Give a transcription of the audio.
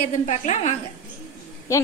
செய்யறதுன்னு பார்க்கலாம் வாங்க.